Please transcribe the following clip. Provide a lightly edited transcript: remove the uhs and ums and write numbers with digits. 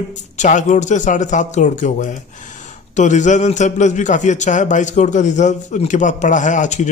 4 करोड़ से 7.5 करोड़ के हो गए हैं। तो reserve and surplus भी काफ़ी अच्छा है, 22 करोड़ का रिजर्व उनके पास पड़ा है आज की।